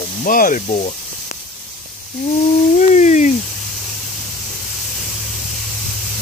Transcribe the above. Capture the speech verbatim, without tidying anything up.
Almighty boy. Woo-wee.